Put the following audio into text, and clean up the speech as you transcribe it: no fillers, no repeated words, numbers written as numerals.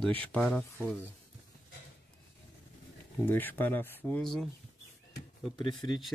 Dois parafusos. Dois parafusos. Eu preferi tirar.